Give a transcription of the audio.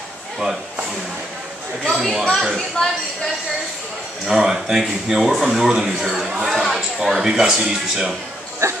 But, you know, I give him a lot of credit. We love you. Go Jersey. All right, thank you. You know, we're from northern New Jersey. That's not Sparta. We've got CDs for sale.